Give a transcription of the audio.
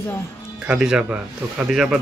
খাদিজাপা। তো খাদিজাপা।